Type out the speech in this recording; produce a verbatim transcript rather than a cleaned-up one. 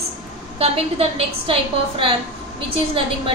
Coming to the next type of RAM, which is nothing but